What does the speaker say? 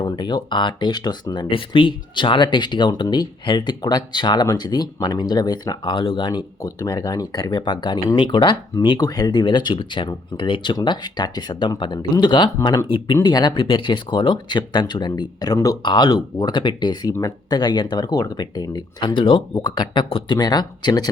ఉంటాయో ఆ టేస్ట్ వస్తుందండి. రెసిపీ చాలా టేస్టీగా ఉంటుంది, హెల్త్కి కూడా చాలా మంచిది. మనం ఇందులో వేసిన ఆలు కానీ, కొత్తిమీర కానీ, కరివేపాకు కానీ అన్నీ కూడా మీకు హెల్దీ వేలో చూపించాను. ఇంకా లేట్ చేయకుండా స్టార్ట్ చేసేద్దాం పదండి. ముందుగా మనం ఈ పిండి ఎలా ప్రిపేర్ చేసుకోవాలో చెప్తాను చూడండి. 2 ఆలు ఉడకపెట్టేసి మెత్తగా అయ్యేంత వరకు ఉడకపెట్టేయండి. అందులో ఒక కట్ట కొత్తిమీర చిన్న చిన్న